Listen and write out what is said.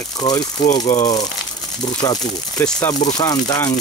Ecco, il fuoco brucia tutto e sta bruciando anche.